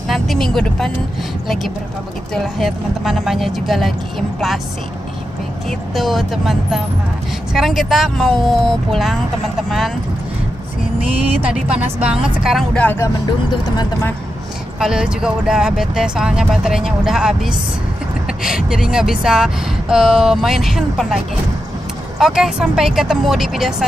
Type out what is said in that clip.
Nanti minggu depan lagi berapa, begitulah ya teman-teman, namanya juga lagi inflasi begitu teman-teman. Sekarang kita mau pulang teman-teman. Sini tadi panas banget, sekarang udah agak mendung tuh teman-teman. Khalil juga udah bete soalnya baterainya udah habis. Jadi nggak bisa main handphone lagi. Oke, sampai ketemu di video.